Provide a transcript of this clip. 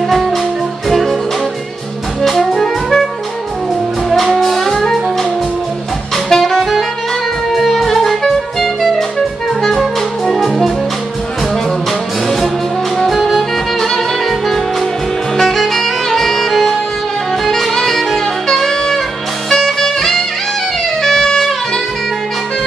(no speech)